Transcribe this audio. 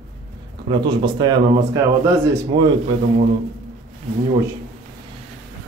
Тоже постоянно морская вода здесь моют, поэтому он не очень.